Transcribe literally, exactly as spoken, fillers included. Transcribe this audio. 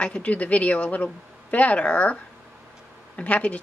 I could do the video a little better. I'm happy to